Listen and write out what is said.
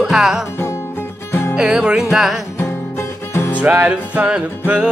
Out every night, try to find a